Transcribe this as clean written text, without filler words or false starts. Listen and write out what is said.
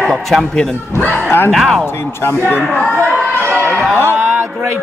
Club champion and now team champion. Great.